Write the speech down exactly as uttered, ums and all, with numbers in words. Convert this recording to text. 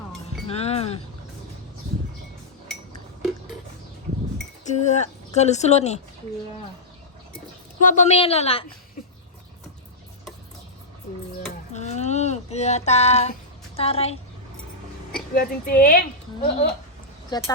อืม เกลือ เกลือหรือสุรสนี่ เกลือ ว่าบะเมนแล้วล่ะ เกลือ อืม เกลือตา ตาอะไร เกลือจริงๆ เออเออ เกลือตา